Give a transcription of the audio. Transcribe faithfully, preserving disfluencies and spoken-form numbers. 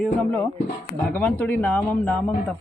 కలియుగంలో భగవంతుడి నామం నామం తప్ప.